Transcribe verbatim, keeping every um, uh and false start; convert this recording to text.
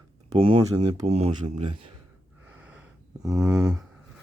Поможе, не поможе, блядь. А.